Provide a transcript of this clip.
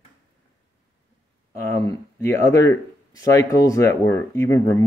The other cycles that were even